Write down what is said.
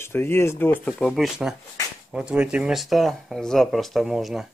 Что есть доступ, обычно вот в эти места запросто можно.